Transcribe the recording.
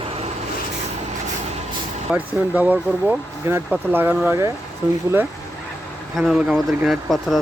White cement ব্যবহার করব granite পাথর লাগানোর আগে সুইমিং পুলে। এখানে হলো আমাদের গ্রানাইট পাথর।